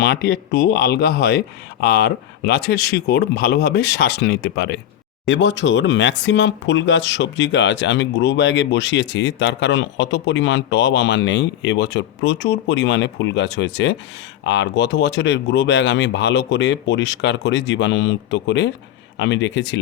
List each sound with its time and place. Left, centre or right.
0.0 s speech: left